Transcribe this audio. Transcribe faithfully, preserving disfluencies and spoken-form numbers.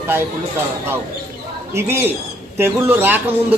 కాయకుళ్ళు రావు. ఇవి తెగుళ్ళు రాకముందు.